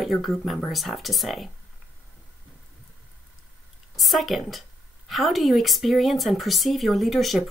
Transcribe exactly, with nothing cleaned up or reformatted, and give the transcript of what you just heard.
Your group members have to say. Second, how do you experience and perceive your leadership